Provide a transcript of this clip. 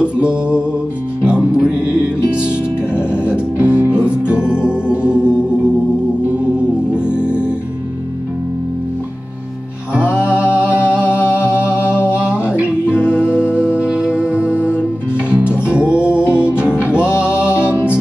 Of love, I'm really scared of going. How I yearn to hold you once.